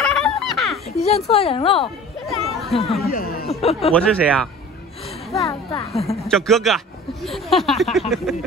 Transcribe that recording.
你认错人了。我是谁啊？爸爸。叫哥哥。